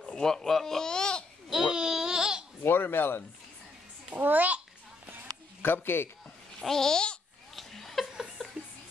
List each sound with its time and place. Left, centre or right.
0.0 s speech: centre
1.5 s babbling: centre
2.6 s speech: left
4.2 s a child's voice: right
5.6 s speech: left
6.6 s babbling: centre
7.5 s chuckle: centre
8.4 s a sound: centre